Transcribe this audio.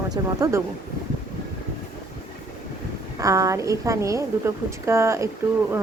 চামচের মতো দেবো। আর এখানে দুটো ফুচকা একটু